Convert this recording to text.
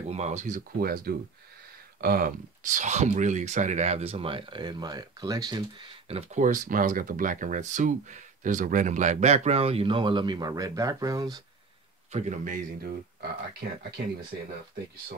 With Miles. He's a cool ass dude. So I'm really excited to have this in my collection. And of course, Miles got the black and red suit. There's a red and black background. You know I love me my red backgrounds. Freaking amazing, dude. I can't even say enough. Thank you so